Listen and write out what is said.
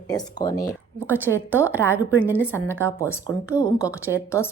పెట్టేసుకొని ఒక చేత్తో రాగి పిండిని సన్నగా పోసుకుంటూ ఇంకొక చేత్తో.